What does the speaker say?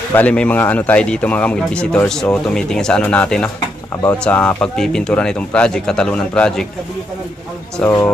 Bali may mga ano tayo dito mga kamukil, visitors. So tumitingin sa ano natin, no, about sa pagpipintura nitong project, Catalunan project. So